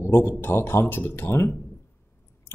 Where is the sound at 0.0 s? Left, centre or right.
Left.